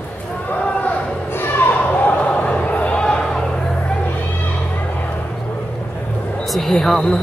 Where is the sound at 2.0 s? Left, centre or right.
Left.